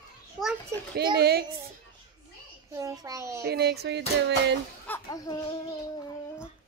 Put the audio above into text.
What is Phoenix! Phoenix, what are you doing?